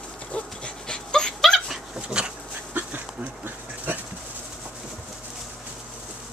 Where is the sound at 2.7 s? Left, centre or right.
Right.